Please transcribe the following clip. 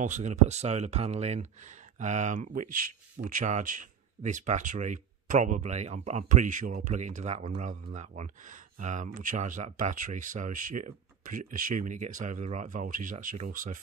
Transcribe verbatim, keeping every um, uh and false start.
Also going to put a solar panel in, um, which will charge this battery. Probably, I'm, I'm pretty sure I'll plug it into that one rather than that one. Um, we'll charge that battery, so assuming it gets over the right voltage, that should also